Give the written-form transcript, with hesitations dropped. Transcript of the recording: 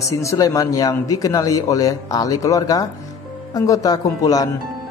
Yasin Sulaiman yang dikenali oleh ahli keluarga, anggota kumpulan.